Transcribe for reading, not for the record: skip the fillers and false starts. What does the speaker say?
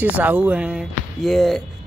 साहू हैं ये।